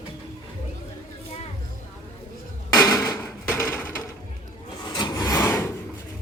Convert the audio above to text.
(no speech)